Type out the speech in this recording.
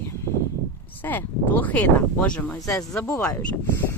Все, лохина, боже мой, забуваю вже.